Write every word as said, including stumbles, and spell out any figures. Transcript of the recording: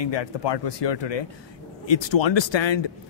That the part was here today. It's to understand.